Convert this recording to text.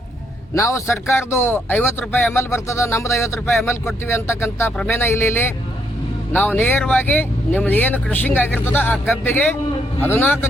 ನಾವು ಸರ್ಕಾರದ್ದು 50 ರೂಪಾಯಿ ML ಬರ್ತದ, ನಮ್ಮದು 50 ರೂಪಾಯಿ ML ಕೊಡ್ತೀವಿ ಅಂತಕ್ಕಂಥ ಪ್ರಮೇಯ ಇಲ್ಲಿ. ನಾವು ನೇರವಾಗಿ ನಿಮ್ದು ಏನು ಕ್ರಷಿಂಗ್ ಆಗಿರ್ತದ, ಆ ಕಬ್ಬಿಗೆ 14.